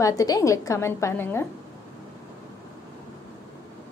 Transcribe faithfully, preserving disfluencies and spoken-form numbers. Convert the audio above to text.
பார்த்துட்டு எங்களுக்கு கமெண்ட் பண்ணுங்கள்.